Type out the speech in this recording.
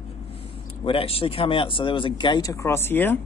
Would actually come out, so there was a gate across here.